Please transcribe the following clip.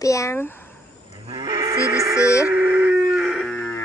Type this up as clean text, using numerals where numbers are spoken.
Pyang Sirise.